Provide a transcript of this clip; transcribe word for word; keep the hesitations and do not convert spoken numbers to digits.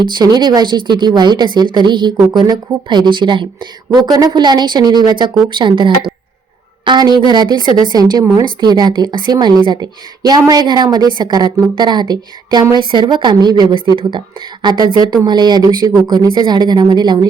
शनिदेवाची स्थिती वाईट असेल तरीही गोकर्ण खूप फायदेशीर आहे. गोकर्ण फुलाने शनिदेवाचा कोप शांत राहतो आणि घरातील सदस्यांचे मन स्थिर राहते असे मानले जाते. यामुळे घरामध्ये सकारात्मकता राहते, त्यामुळे सर्व कामे व्यवस्थित होतात. आता जर तुम्हाला या दिवशी गोकर्णीचं झाड घरामध्ये लावणे.